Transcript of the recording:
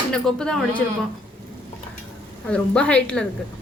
இந்த கொப்பு தான் உடைச்சிருப்போம். அது ரொம்ப ஹைட்டில் இருக்கு.